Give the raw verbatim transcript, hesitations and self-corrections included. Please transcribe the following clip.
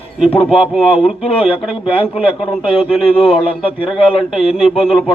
ఇప్పుడు పాపం ఆ వృద్ధులు ఎక్కడికి బ్యాంకులు ఎక్కడ ఉంటాయో తెలియదు. వాళ్ళంతా తిరగాలంటే ఎన్ని ఇబ్బందులు.